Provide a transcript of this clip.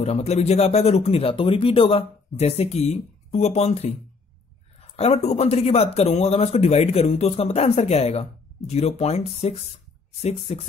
रहा, मतलब एक जगह पे अगर रुक नहीं रहा तो वो रिपीट होगा। जैसे कि 2/3, अगर मैं 2/3 की बात करूं, अगर मैं इसको डिवाइड करूं तो उसका पता आंसर क्या आएगा, 0.6666।